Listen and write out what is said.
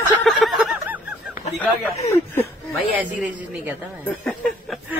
दिखा क्या? भाई ऐसी रेसिस्ट नहीं कहता मैं।